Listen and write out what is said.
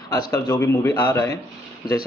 आजकल जो भी मूवी आ रहा है, जैसे।